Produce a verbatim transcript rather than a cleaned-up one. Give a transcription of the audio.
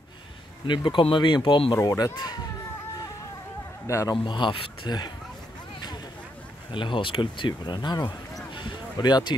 Nu kommer vi in på området där de har haft, eller har skulpturerna då. Och det är artister.